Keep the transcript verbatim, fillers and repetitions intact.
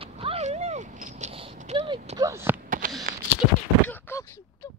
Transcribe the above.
Ai ne! Noin kaksi. Kaksi.